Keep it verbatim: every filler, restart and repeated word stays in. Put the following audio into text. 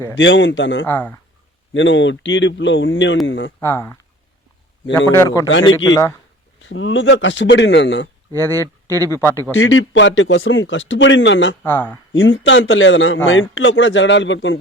దేవుంతానా ఆ, నేను టీడీపీలో ఉండే ఉన్నా. ఆ. నేను ఎప్పటి వరకు ఉంటారు దానికి టీడీపీలో? ఫుల్లుగా కష్టపడినా. ఏది, టీడీపీ పార్టీ కోసం? టీడీపీ పార్టీ కోసం కష్టపడినా. ఆ, ఇంత అంత లేదన్నా, మా ఇంట్లో కూడా జగడాలు పెట్టుకొని.